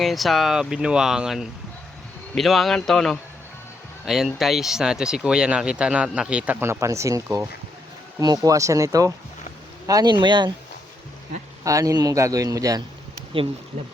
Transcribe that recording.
Ngayon sa Binuangan. Binuangan to, no? Ayan guys, na ito si Kuya, nakita ko, napansin ko. Kumukuha siya nito. Aanhin mo yan. Ha? Aanhin mo gagawin mo dyan. Yung